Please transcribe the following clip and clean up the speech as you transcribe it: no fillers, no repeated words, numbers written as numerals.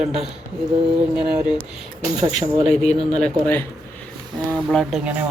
ഉണ്ട്. ഇത് ഇങ്ങനെ ഒരു ഇൻഫെക്ഷൻ പോലെ ഇതിൽ നിന്ന് ഇന്നലെ കുറേ ബ്ലഡ് ഇങ്ങനെ.